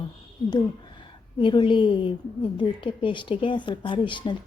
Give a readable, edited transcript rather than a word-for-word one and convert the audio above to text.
ಇದು ಈರುಳ್ಳಿ ಇದಕ್ಕೆ ಪೇಸ್ಟಿಗೆ ಸ್ವಲ್ಪ ಅರಿಶಿನದ.